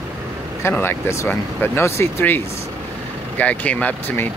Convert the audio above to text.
Kind of like this one, but no C3s. Guy came up to me.